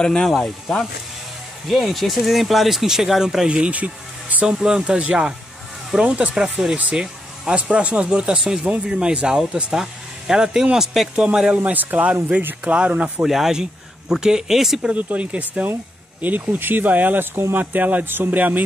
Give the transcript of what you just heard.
Na live, tá? Gente, esses exemplares que chegaram pra gente são plantas já prontas para florescer. As próximas brotações vão vir mais altas, tá? Ela tem um aspecto amarelo mais claro, um verde claro na folhagem, porque esse produtor em questão, ele cultiva elas com uma tela de sombreamento.